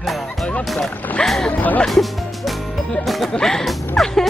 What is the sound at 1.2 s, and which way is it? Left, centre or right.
Speech, centre.